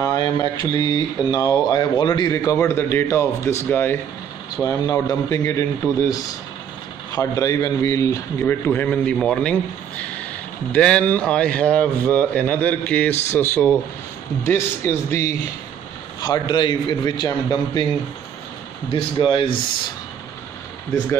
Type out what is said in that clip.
I am actually now, I have already recovered the data of this guy, so I am now dumping it into this hard drive and we'll give it to him in the morning. Then I have another case. So this is the hard drive in which I'm dumping this guy's